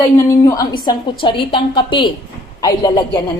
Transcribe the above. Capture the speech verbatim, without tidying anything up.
Na ninyo ang isang kutsaritang kape, ay lalagyan na.